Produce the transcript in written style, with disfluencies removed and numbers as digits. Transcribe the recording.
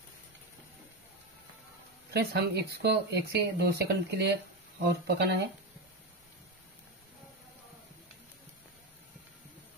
Friends, हम इसको 1 से 2 सेकंड के लिए और पकाना है।